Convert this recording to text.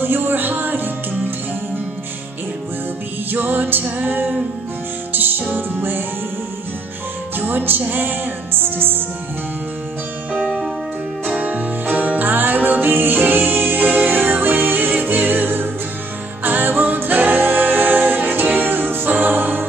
Your heartache and pain, it will be your turn to show the way, your chance to say, I will be here with you. I won't let you fall.